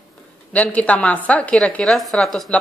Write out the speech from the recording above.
Dan kita masak kira-kira 180